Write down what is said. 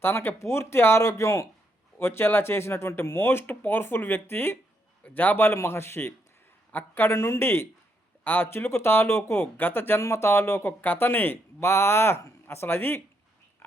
తనకి పూర్తి ఆరోగ్యం వచ్చేలా చేసినటువంటి మోస్ట్ పవర్ఫుల్ వ్యక్తి జాబాలి మహర్షి. అక్కడ నుండి ఆ చిలుక తాలూకు గత జన్మ తాలూకు కథని అసలు అది.